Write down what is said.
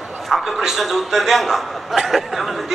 आपल्या प्रश्नाचं उत्तर द्या का?